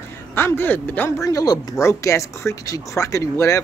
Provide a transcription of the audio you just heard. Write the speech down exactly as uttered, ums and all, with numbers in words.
I'm good, but don't bring your little broke ass crickety crockety whatever.